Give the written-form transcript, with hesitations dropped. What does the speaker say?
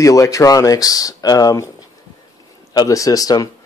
The electronics of the system.